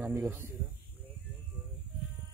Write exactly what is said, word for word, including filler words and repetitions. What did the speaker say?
Amigos.